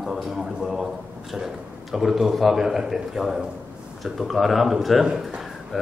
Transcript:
To, aby jsme mohli bojovat o předek. A bude to Fabia R5? Jo. Předpokládám, dobře.